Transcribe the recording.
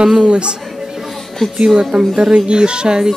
Купила там дорогие шарики.